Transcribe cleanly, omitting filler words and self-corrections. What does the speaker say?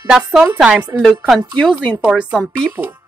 that sometimes look confusing for some people.